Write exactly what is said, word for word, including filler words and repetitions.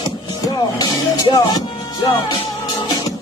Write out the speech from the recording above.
Yo, yo, yo.